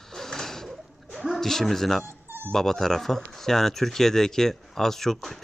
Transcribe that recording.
Dişimizin baba tarafı. Yani Türkiye'deki az çok.